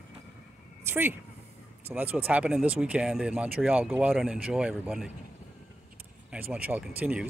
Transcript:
It's free. So that's what's happening this weekend in Montreal. Go out and enjoy, everybody. Nice Montreal continues.